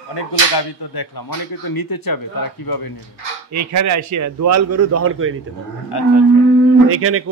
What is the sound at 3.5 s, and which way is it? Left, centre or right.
A man's voice, right.